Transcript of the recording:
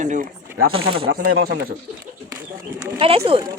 রাফসান সামনে আসো, রাফসান ভাই আমার সামনে আসো। এই রাইসুল।